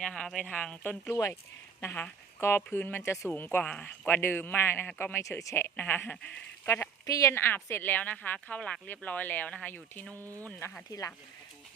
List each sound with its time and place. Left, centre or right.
0.0 s a woman's voice: centre
4.1 s a woman's voice: left
4.9 s a woman's voice: centre
5.1 s speech: left
5.7 s a woman's voice: left
6.7 s a woman's voice: left
10.2 s speech: right